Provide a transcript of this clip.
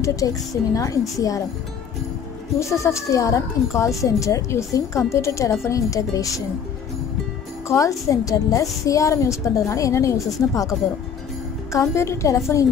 To take seminar in CRM. Uses of CRM in call center using computer telephony integration. Call சென்டரில் CRM use பண்ணுறதுனால என்னென்ன யூசஸ்னு பார்க்க போகிறோம். Computer telephone.